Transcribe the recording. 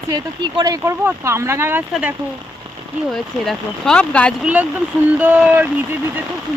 তো কি করে এ করবো? কামরাঙা গাছটা দেখো কি হয়েছে, দেখো সব গাছগুলো একদম সুন্দর ভিজে ভিজে খুব।